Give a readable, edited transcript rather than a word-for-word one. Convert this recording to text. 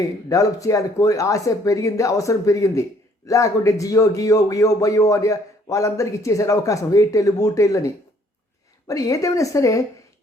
Develop చేయాలని ఆశ పెరిగింది, అవసరం పెరిగింది. లేకుంటే జియో గియో గియో బయో అని వాళ్ళందరికీ ఇచ్చేసారు అవకాశం, ఎయిర్టెల్ బూటెల్ అని. మరి ఏదేమైనా సరే.